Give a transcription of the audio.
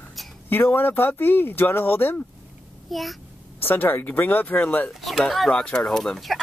You don't want a puppy? Do you want to hold him? Yeah. Suntard, bring him up here and let Rockshard hold him.